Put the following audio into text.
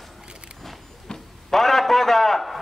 Para poda.